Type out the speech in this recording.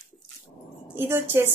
ఇది వచ్చేసి.